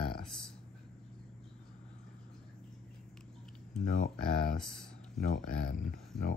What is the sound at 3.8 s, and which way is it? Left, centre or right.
Speech, left.